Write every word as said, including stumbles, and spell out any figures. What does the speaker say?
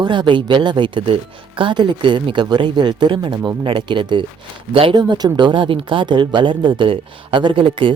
டோராவை வெல்ல வைத்தது. காதலுக்கு மிக விரைவில் திருமணமும் நடக்கிறது. கைடோ மற்றும் டோராவின் காதல் வளர்ந்தது. அவர்களுக்கு.